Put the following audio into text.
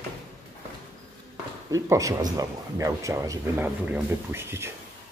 I poszła znowu, miauczała, żeby na dwór ją wypuścić.